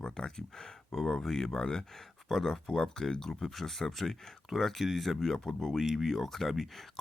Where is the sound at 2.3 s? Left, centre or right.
Centre.